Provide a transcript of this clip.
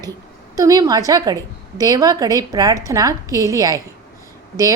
तुम्ही माझ्याकडे, देवाकडे प्रार्थना केली आहे. देव.